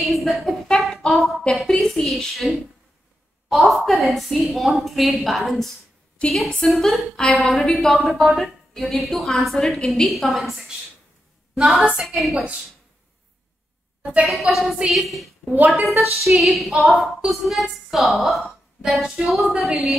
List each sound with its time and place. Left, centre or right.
0.1 s a sound: centre
3.4 s a woman's voice: centre
6.2 s a woman's voice: centre
11.9 s a woman's voice: centre
14.2 s a woman's voice: centre
15.5 s a woman's voice: right
16.2 s a woman's voice: centre